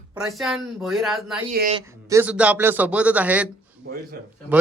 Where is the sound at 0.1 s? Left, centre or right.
Centre.